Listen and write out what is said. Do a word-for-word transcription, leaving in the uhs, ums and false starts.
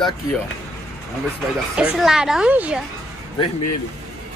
Aqui, ó. Vamos ver se vai dar certo. Esse laranja? Vermelho.